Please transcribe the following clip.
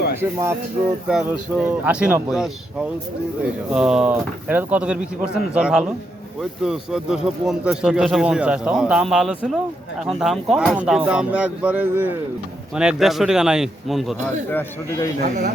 সে মাত্র 1300 80-90। 70 এইরকম। ও, এটা কত করে বিক্রি করছেন জল ভালো? ওই তো 1450। 1450। তখন দাম ভালো ছিল, এখন দাম কম, এখন দাম দাম কম। একবারে যে মানে 100-150 টাকা নাই মন কত। হ্যাঁ, 150 টাকাই নাই।